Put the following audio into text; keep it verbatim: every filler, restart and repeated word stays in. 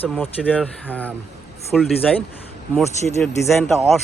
মসজিদের ফুল ডিজাইন, মসজিদের ডিজাইনটা।